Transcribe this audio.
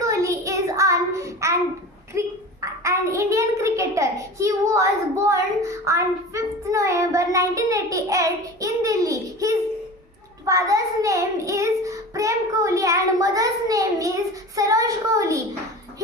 Kohli is an Indian cricketer. He was born on 5th November 1988 in Delhi. His father's name is Prem Kohli and mother's name is Saroj Kohli.